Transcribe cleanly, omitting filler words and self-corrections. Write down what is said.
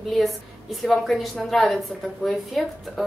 блеск. Если вам, конечно, нравится такой эффект.